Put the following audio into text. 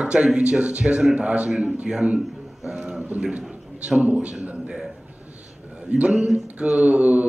각자의 위치에서 최선을 다하시는 귀한 분들이 전부 오셨는데 이번 그